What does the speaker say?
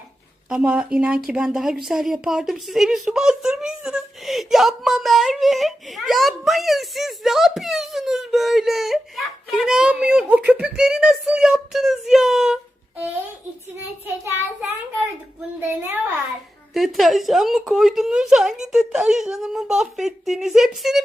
Ama inan ki ben daha güzel yapardım. Siz evi su bastırmışsınız. Yapma Merve. Yapmayın siz. Ne yapıyorsunuz böyle? İnanmıyorum. O köpükleri nasıl yaptınız ya? İçine deterjan koyduk. Bunda ne var? Deterjan mı koydunuz? Hangi deterjanımı mahvettiniz? Hepsini.